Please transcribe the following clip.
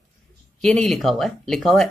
ये नहीं लिखा हुआ है, लिखा हुआ है।